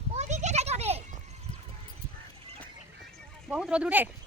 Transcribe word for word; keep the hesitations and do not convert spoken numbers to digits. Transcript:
ওদিকে যাইতে হবে। বহুত রোদ রে।